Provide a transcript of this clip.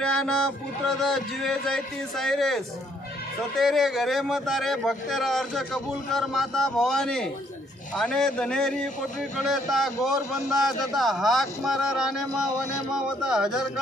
पुत्र द जीवे जायती सायरेस। सतेरे घरेम तारे भक्तेर अर्ज कबूल कर माता भवानी। आणि धनेरी कोटरी कडे ता गोर बंदा जता हाक मारा रानेमा वनेमा वता हजर।